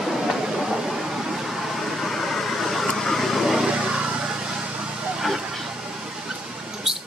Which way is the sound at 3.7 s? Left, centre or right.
Centre.